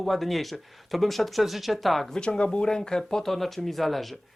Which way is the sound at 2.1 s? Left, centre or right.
Left.